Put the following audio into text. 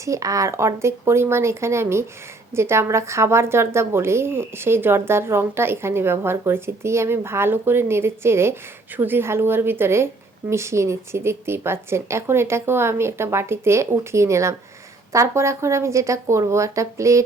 আর অর্ধেক পরিমাণ এখানে আমি যেটা আমরা খাবার জর্দা বলি সেই জর্দার রঙটা এখানে ব্যবহার করেছি। দিয়ে আমি ভালো করে নেড়ে চেড়ে সুজির হালুয়ার ভিতরে মিশিয়ে নিচ্ছি, দেখতেই পাচ্ছেন। এখন এটাকেও আমি একটা বাটিতে উঠিয়ে নিলাম। তারপর এখন আমি যেটা করব, একটা প্লেট।